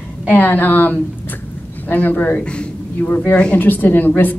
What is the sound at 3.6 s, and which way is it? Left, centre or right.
Speech, left.